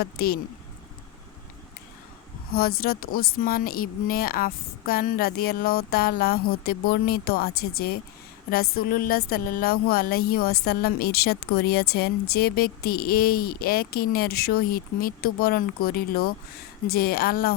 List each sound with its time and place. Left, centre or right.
0.0 s a woman's voice: left
2.5 s a woman's voice: left
8.7 s a woman's voice: left